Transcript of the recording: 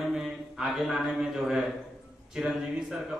में आगे लाने में जो है चिरंजीवी सर का।